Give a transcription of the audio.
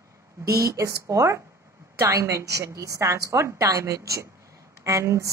D is for dimension. D stands for dimension. And